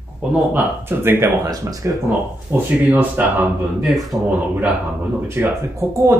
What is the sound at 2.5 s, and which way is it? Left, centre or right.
Speech, right.